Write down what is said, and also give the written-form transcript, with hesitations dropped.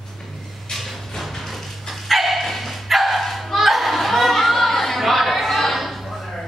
Come on.